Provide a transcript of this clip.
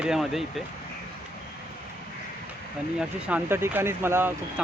एरियामध्ये इथे. आणि अशी शांत ठिकाणीच मला खूप.